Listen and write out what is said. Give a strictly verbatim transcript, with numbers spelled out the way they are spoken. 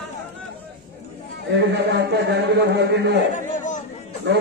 এর সাথে আম্পায়ার জানিয়ে দিল বলটি নো।